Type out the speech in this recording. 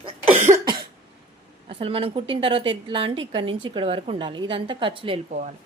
అసలు మనం కుట్టిన తర్వాత ఎట్లా అంటే ఇక్కడ నుంచి ఇక్కడ వరకు ఉండాలి, ఇదంతా ఖర్చులు వెళ్ళిపోవాలి.